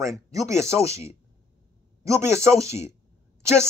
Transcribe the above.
You'll be associate. You'll be associate. Just